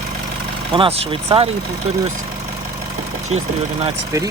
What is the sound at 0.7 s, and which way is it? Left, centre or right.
Speech, centre.